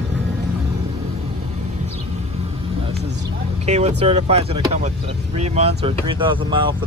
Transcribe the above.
This is Cawood certified. It's going to come with 3 months or 3,000 miles for